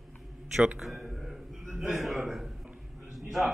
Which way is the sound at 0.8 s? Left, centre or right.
Centre.